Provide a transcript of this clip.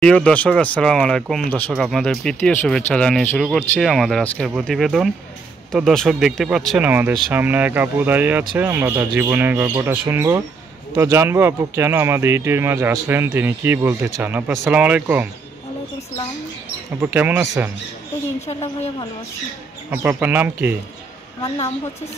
প্রিয় দর্শক, আসসালামু আলাইকুম। দর্শক, আপনাদের প্রীতি ও শুভেচ্ছা জানিয়ে শুরু করছি আমাদের আজকের প্রতিবেদন। তো দর্শক, দেখতে পাচ্ছেন আমাদের সামনে এক আপু দাঁড়িয়ে আছে। আমরা তার জীবনের গল্পটা শুনবো, তো জানবো আপু কেন আমাদের ইউটিউবের মাঝে আসলেন, তিনি কি বলতে চান। আপু আসসালামু আলাইকুম। ওয়ালাইকুম আসসালাম। আপু কেমন আছেন? এই ইনশাআল্লাহ ভাইয়া ভালো আছি। আপু আপনার নাম কি? আমার নাম হচ্ছে